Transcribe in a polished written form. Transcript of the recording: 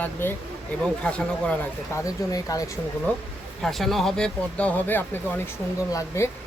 লাগবে এবং ফ্যাশনও করা লাগবে, তাদের জন্য এই কালেকশনগুলো ফ্যাশনও হবে, পর্দাও হবে, আপনাকে অনেক সুন্দর লাগবে।